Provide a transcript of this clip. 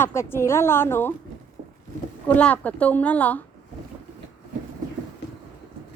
าบกะจี๋แล้วลอหนู กุหลาบกะตุมแล้วลอ